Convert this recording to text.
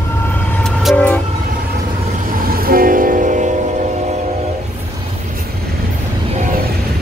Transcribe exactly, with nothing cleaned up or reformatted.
(no speech)